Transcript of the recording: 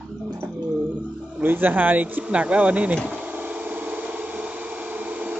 ลุยสหานี่คิดหนักแล้ววันนี้นี่